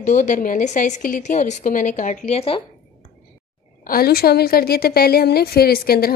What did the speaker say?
दो दरमियाने साइज़ की ली थी और इसको मैंने काट लिया था। आलू शामिल कर दिए थे पहले हमने, फिर इसके अंदर।